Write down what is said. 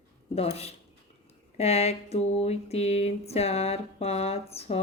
10। 1, 2, 3, 4, 5, 6।